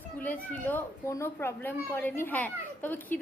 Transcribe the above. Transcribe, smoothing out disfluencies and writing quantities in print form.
স্কুলে ছিল, কোনো প্রবলেম করেনি। হ্যাঁ, তবে খিদে।